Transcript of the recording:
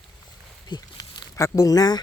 พี่ผักบุ้งนา